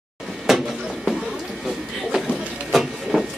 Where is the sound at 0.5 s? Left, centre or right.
Centre.